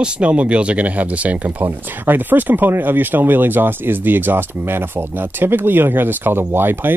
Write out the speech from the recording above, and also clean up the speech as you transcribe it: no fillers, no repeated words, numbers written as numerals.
Most snowmobiles are going to have the same components. All right, the first component of your snowmobile exhaust is the exhaust manifold. Now, typically you'll hear this called a Y pipe.